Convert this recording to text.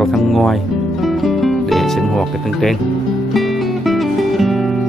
Thang ngoài để sinh hoạt cái tầng trên.